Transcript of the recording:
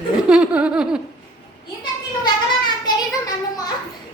ఇంతకీ నువ్వెవరో నాకు తెలీదు, నన్ను.